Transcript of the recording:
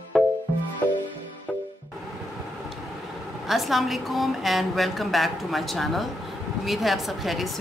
अस्सलाम वालेकुम and welcome back to my channel. उम्मीद है आप सब खैरियत से।